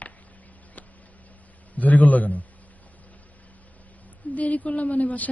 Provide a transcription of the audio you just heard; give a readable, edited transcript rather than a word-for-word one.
দেরি করলো কেন? দেরি করলাম মানে বাসায়।